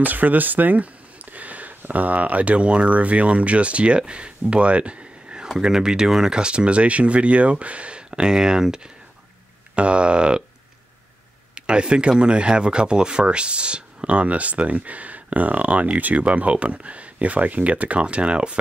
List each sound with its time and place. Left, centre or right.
0.0 s a sound: right
1.8 s speech: right
5.6 s speech: centre
6.4 s speech: right
9.8 s speech: right
11.5 s speech: right